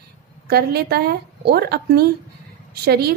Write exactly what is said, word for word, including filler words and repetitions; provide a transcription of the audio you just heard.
कर लेता है और अपनी शरीर।